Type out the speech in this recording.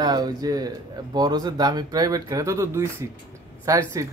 ওই যে বড় যে দামি প্রাইভেট কার, এটা তো 2 সিট 4 সিট।